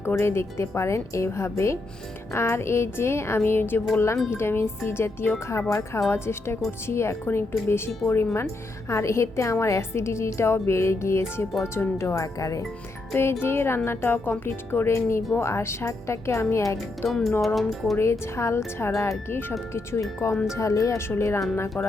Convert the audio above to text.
করে দেখতে পারেন এভাবে। আর এই যে আমি যে বললাম ভিটামিন সি জাতীয় খাবার খাওয়ার চেষ্টা করছি এখন একটু বেশি পরিমাণ, আর এতে আমার অ্যাসিডিটিটাও বেড়ে গিয়েছে প্রচণ্ড আকারে। তো এই যে রান্নাটাও কমপ্লিট করে নিব। আর শাকটাকে আমি একদম নরম করে ঝাল ছাড়া আর কি, সব কিছুই কম ঝালে আসলে রান্না করা।